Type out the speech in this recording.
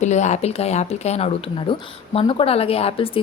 Apple కాయ, Apple కాయ అని అడుగుతున్నాడు. మొన్న కూడా అలాగే యాపిల్స్.